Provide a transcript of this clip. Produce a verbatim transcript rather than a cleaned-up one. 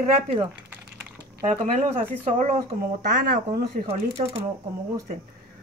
Rápido, para comerlos así solos, como botana o con unos frijolitos, como, como gusten.